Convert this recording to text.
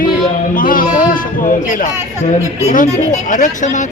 महाआक्रोश केला, परंतु आरक्षणा.